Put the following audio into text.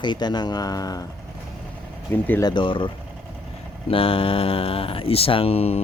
Kita ng ventilador na isang.